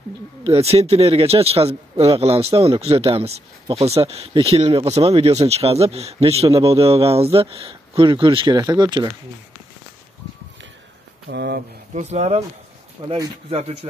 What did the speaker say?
Sentnergacha chiqazib nima qilamizda, uni kuzatamiz. Qolsa, men kelolmay qolsam ham videosini chiqazib, necha tonna bug'doy olganingizni ko'rish kerakda ko'pchilik. Do'stlarim, mana YouTube kuzatuvchilar.